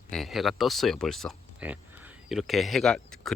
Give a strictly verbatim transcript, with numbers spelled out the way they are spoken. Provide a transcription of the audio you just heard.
예, 해가 떴어요 벌써. 예, 이렇게 해가.